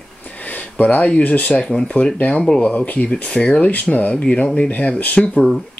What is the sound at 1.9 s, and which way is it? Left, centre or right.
Speech, centre.